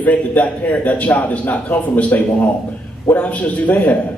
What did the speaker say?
Event that that parent, that child does not come from a stable home, what options do they have?